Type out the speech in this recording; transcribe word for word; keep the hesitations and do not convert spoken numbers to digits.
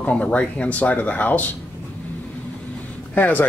On the right-hand side of the house. As I